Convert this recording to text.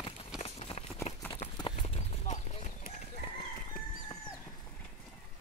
(no speech)